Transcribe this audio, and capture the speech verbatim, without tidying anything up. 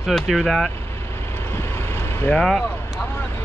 To do that. Yeah.